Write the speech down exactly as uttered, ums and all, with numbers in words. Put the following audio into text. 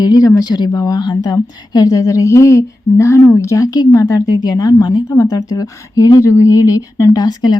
ಹೇಳಿ ರಾಮಾಚಾರಿ ಬಾವ ಅಂತ ಹೇಳ್ತಾ ಇದ್ದಾರೆ. ಹೇ, ನಾನು ಯಾಕೆ ಹೀಗೆ ಮಾತಾಡ್ತಿದ್ಯಾ? ನಾನು ಮನೆ ಹತ್ರ ಮಾತಾಡ್ತಿರೋ. ಹೇಳಿ ರಘು, ಹೇಳಿ, ನನ್ನ ಟಾಸ್ಕೆಲ್ಲ.